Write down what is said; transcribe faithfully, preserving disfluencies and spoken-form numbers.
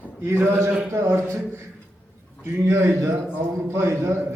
İhracatta artık dünyayla, Avrupa'yla.